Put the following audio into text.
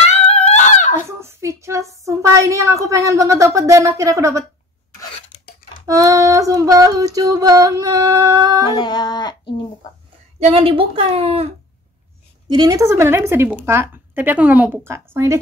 Langsung speechless. Sumpah ini yang aku pengen banget dapet dan akhirnya aku dapet. Ah, sumpah lucu banget. Boleh ya, ini buka. Jangan dibuka. Jadi ini tuh sebenarnya bisa dibuka, tapi aku nggak mau buka. Soalnya dia